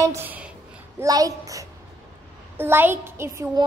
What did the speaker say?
Like if you want.